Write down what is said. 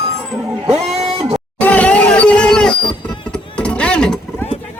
లేండి.